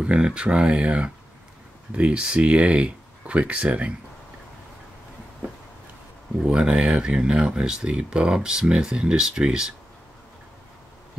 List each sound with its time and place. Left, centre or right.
0.0 s speech: centre
6.4 s speech: centre